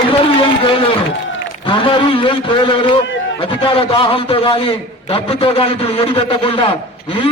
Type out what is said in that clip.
ఎవరు ఏం చేయలేరు, ఎవరు ఏం చేయలేరు. అధికార దాహంతో గాని డబ్బుతో గాని ఇప్పుడు ముడిపెట్టకుండా.